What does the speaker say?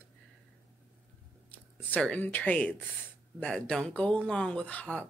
Certain traits that don't go along with hot.